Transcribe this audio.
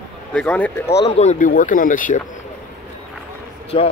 They're going to, all I'm going to be working on the ship.